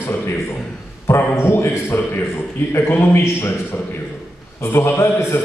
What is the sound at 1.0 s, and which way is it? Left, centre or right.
A man's voice, left.